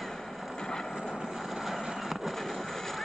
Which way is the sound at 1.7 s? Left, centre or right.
Centre.